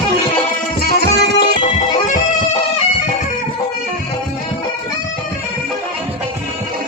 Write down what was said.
(no speech)